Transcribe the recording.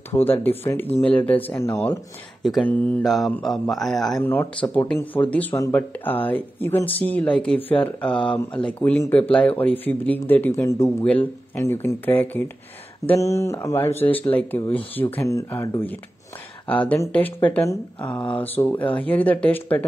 Through the different email address and all. You can I am not supporting for this one, but you can see like if you are like willing to apply, or if you believe that you can do well and you can crack it, then I would suggest like you can do it. Then test pattern. So here is the test pattern.